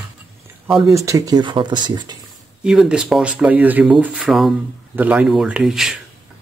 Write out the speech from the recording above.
Always take care for the safety. Even this power supply is removed from the line voltage.